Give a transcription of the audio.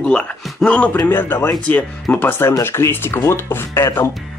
Угла. Ну, например, давайте мы поставим наш крестик вот в этом.